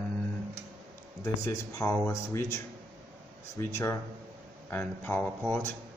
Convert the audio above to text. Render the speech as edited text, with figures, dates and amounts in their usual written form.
This is power switcher and power port.